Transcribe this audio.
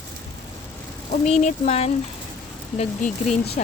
Uminit man, naggi-green siya.